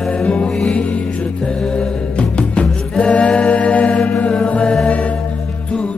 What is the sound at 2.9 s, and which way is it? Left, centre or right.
Choir, left.